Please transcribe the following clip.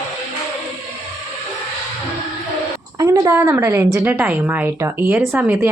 അങ്ങനെ ഇതാ നമ്മുടെ ലഞ്ചിന്റെ ടൈമായിട്ടോ. ഈ ഒരു സമയത്ത്.